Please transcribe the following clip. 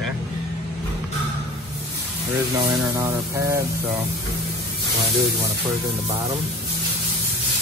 Okay. There is no inner and outer pad, so what you want to do is you want to put it in the bottom.